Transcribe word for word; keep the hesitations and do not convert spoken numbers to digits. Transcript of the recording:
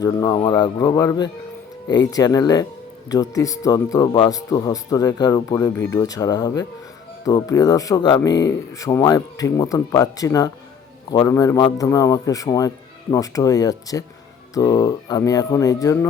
জন্য আমার আগ্রহ বাড়বে। এই চ্যানেলে জ্যোতিষতন্ত্র, বাস্তু, হস্তরেখার উপরে ভিডিও ছাড়া হবে। তো প্রিয় দর্শক, আমি সময় ঠিক মতন পাচ্ছি না, কর্মের মাধ্যমে আমাকে সময় নষ্ট হয়ে যাচ্ছে। তো আমি এখন এই জন্য।